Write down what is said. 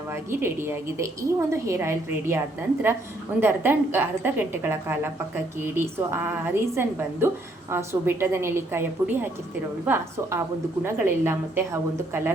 ರೆಡಿಯಾಗಿದೆ. ಈ ಒಂದು hair oil ready ಆದ ನಂತರ ಒಂದು ಅರ್ಧ ಅರ್ಧ ಗಂಟೆಗಳ ಕಾಲ ಪಕ್ಕಕ್ಕೆ ಇಡಿ. ಸೊ ಆ ರೀಸನ್ ಬಂದು, ಸೊ ಬೆಟ್ಟದ ನೆಲ್ಲಿಕಾಯ ಪುಡಿ ಹಾಕಿರ್ತೀರಲ್ವಾ, ಸೊ ಆ ಒಂದು ಗುಣಗಳೆಲ್ಲ ಮತ್ತು ಆ ಒಂದು ಕಲರ್.